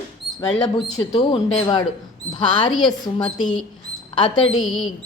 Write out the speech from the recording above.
వెళ్ళబుచ్చుతూ ఉండేవాడు. భార్య సుమతి అతడి.